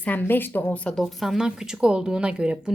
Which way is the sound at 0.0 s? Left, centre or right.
Left.